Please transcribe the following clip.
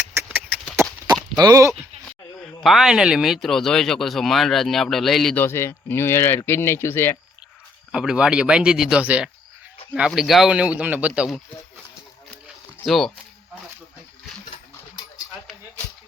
હો, ફાઇનલી મિત્રો, જોઈ શકો છો, માનરાજને આપણે લઈ લીધો છે. ન્યૂ એર કરી નાખ્યું છે, આપણી વાડીએ બાંધી દીધો છે. અને આપણી ગાઉને એવું તમને બતાવું, જો.